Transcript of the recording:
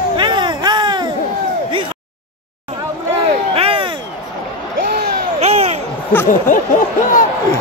¡Eh! ¡Eh! ¡Hijo! ¡Eh! ¡Eh!